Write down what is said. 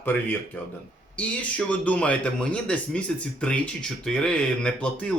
Перевірки один. І що ви думаєте, мені десь місяці 3 чи 4 не платили.